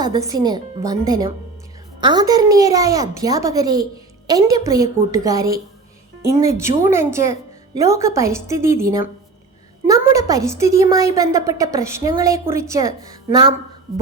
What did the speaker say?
സദസ്സിന് വന്ദനം. ആദരണീയരായ അധ്യാപകരെ, എന്റെ പ്രിയ കൂട്ടുകാരെ, ഇന്ന് ജൂൺ 5 ലോക പരിസ്ഥിതി ദിനം. നമ്മുടെ പരിസ്ഥിതിയുമായി ബന്ധപ്പെട്ട പ്രശ്നങ്ങളെക്കുറിച്ച് നാം